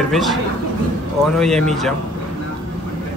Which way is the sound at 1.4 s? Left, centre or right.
Centre.